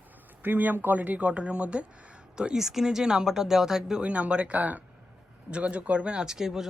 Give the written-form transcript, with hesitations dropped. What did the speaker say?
Premium quality কটনের মধ্যে। তো স্ক্রিনে যে নাম্বারটা দেওয়া থাকবে ওই নাম্বারে যোগাযোগ করবেন। আজকে এই পর্যন্ত।